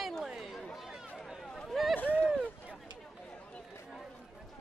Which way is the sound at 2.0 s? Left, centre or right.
Left.